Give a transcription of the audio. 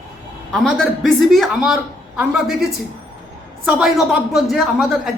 আমাদের বিজিবি, আমরা দেখেছি চাঁপাইনবাবগঞ্জে আমাদের।